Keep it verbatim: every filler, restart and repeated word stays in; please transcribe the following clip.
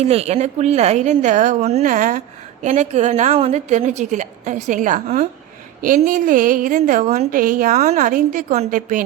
இல்லை, எனக்குள்ளே இருந்த ஒன்றை எனக்கு நான் வந்து தெரிஞ்சிக்கல, சரிங்களா? என்னிலே இருந்த ஒன்றை யான் அறிந்து கொண்ட பின்.